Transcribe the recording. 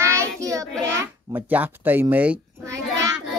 ជាព្រះ ម្ចាស់ផ្ទៃមេឃ ម្ចាស់។